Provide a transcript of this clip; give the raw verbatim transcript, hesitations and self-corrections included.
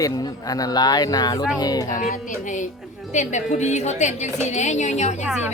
ต้นอันนั้นหลายหน้ารถแห่หั่น เต้นให้เต้นแบบผู้ดีเขาเต้นจังซี่แหน่ย่อยๆจังซี่.